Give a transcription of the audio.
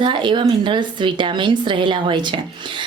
એવા minerals, vitamins રહેલા હોય છે.